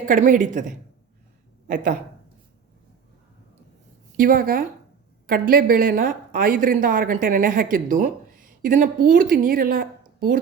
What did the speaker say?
ಕಡಿಮೆ ಹಿಡೀತದೆ, ಆಯಿತಾ? ಇವಾಗ ಕಡಲೆಬೇಳೆನ 5ರಿಂದ 6 ಗಂಟೆ ನೆನೆ ಹಾಕಿದ್ದು, ಇದನ್ನು ಪೂರ್ತಿ ನೀರೆಲ್ಲ ಪೂರ್ತಿ.